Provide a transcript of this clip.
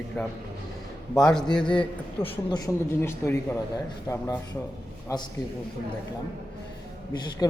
Craft. বাঁশ দিয়ে যে এত সুন্দর সুন্দর জিনিস তৈরি করা যায় সেটা আমরা আজকে প্রথম দেখলাম। বিশেষ করে।